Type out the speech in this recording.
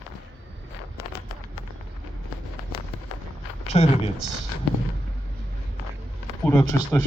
Czerwiec. Uroczystość.